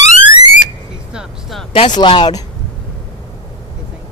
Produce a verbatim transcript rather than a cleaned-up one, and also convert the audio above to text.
Okay, stop, stop. That's loud. Okay, thank